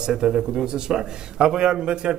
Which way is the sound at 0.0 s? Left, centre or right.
Right.